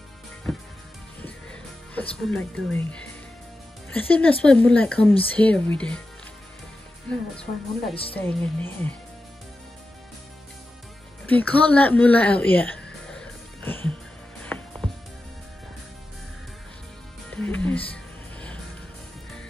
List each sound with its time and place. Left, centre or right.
0.5 s music: centre
3.9 s a woman's voice: centre
7.9 s speech: centre
8.2 s speech: centre
11.2 s music: centre
17.3 s music: centre